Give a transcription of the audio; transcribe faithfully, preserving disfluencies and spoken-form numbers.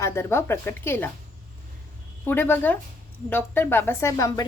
आदरभाव प्रकट केला. पुढे बघा, डॉक्टर बाबासाहेब आंबेडकर.